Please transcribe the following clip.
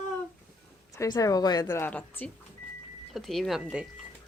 살살 먹어 얘들아, 알았지? 혀 데이면 안 돼.